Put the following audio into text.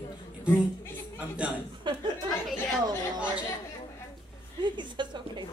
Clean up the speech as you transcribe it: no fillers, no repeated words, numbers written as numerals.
And boom, I'm done. Okay, yeah. Oh, Lord. He says, okay.